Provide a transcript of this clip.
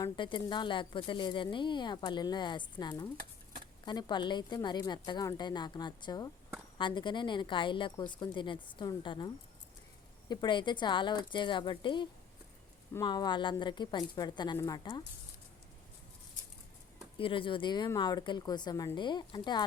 ఉంటే తిందాం, లేకపోతే లేదని ఆ పళ్ళెంలో వేస్తున్నాను. కానీ పళ్ళు అయితే మరీ మెత్తగా ఉంటాయి, నాకు నచ్చవు. అందుకనే నేను కాయల్లా కోసుకుని తినేస్తూ ఉంటాను. ఇప్పుడైతే చాలా వచ్చాయి కాబట్టి మా వాళ్ళందరికీ పంచి పెడతాను అనమాట. ఈరోజు ఉదయమే మామిడికాయలు కోసామండి. అంటే.